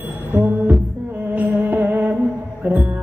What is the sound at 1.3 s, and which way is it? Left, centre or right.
Music, right.